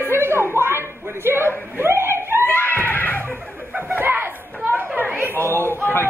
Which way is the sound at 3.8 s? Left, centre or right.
Right.